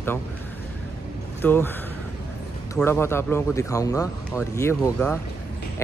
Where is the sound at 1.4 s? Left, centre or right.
Centre.